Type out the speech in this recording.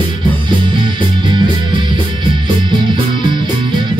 (no speech)